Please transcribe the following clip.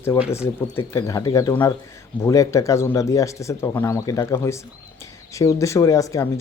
পারতেছে যে প্রত্যেকটা ঘাটে ঘাটে ওনার ভুলে একটা কাজ ওনারা দিয়ে আসতেছে, তখন আমাকে ডাকা হয়েছে। সেই উদ্দেশ্য করে আজকে আমি।